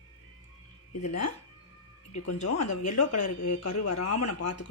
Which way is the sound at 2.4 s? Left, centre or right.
Left.